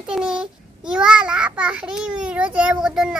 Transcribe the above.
ఇవాళ పహరీ వీడియో చేయబోతున్నా.